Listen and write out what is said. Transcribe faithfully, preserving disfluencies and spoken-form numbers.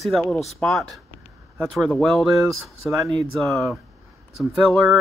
See that little spot? That's where the weld is. So that needs uh, some filler.